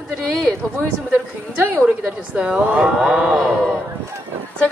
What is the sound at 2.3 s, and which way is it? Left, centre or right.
A woman's voice, right.